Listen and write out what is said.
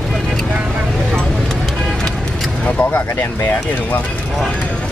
Nó có cả cái đèn bé kia đúng không?